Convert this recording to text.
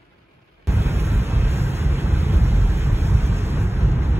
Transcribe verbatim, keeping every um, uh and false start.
(no speech)